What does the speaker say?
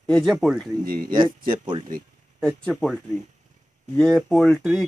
AJ poultry. जी, HJ poultry. HJ poultry. ये poultry.